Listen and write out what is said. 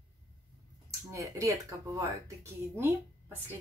Мне редко бывают такие дни.